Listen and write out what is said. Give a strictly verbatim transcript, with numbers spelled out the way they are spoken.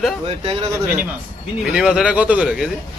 ওই ট্যাংরা কত? মিনি মাছ। মিনি মাছ এটা কত করে কেজি?